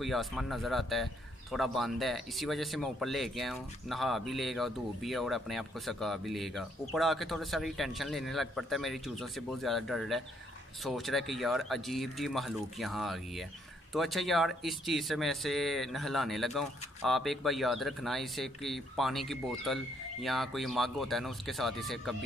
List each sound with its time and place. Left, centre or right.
0.0 s speech: centre